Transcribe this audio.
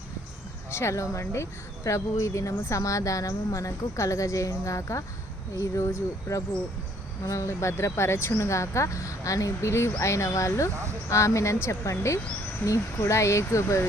Shalom అండి. ప్రభు ఈ దినము సమాధానము మనకు కలగజేయునుగాక. ఈరోజు ప్రభు మనల్ని భద్రపరచునుగాక అని బిలీవ్ అయిన వాళ్ళు ఆమెనని చెప్పండి. నేను కూడా ఏకీభవి.